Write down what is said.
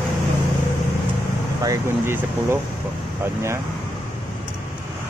Pakai kunci 10 bautnya.